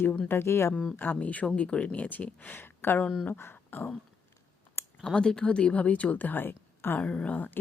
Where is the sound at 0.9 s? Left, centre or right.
Left.